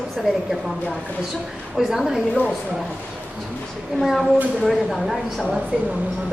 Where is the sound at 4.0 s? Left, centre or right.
Centre.